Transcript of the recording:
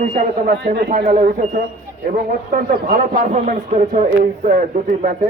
হিসাবে তোমরা সেমিফাইনালে উঠেছো এবং অত্যন্ত ভালো পারফরমেন্স করেছো এই দুটি ম্যাচে।